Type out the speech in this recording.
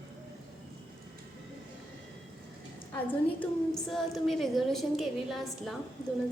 अजूनही तुमचं तुम्ही रिझर्वेशन केलेला असला दोन.